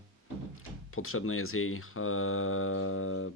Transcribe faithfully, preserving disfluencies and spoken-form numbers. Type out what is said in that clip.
Potrzebne jest jej e,